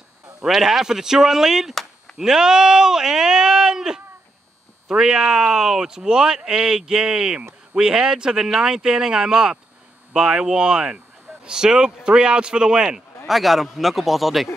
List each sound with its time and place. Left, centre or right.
0.5 s speech: centre
13.3 s a man's voice: centre